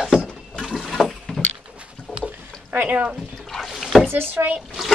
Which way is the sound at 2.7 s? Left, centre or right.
Right.